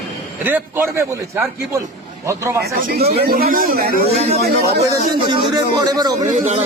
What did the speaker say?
Rape করবে বলেছে, আর কি বলবো ভদ্র ভাষায়। অপারেশন সিন্দুরের পর এবার অপারেশন।